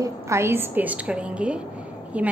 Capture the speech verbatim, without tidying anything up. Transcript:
Eyes paste करेंगे। ये।